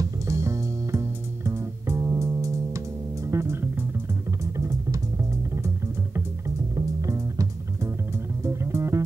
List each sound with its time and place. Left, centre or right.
0.0 s music: right
4.6 s music: right
6.4 s music: right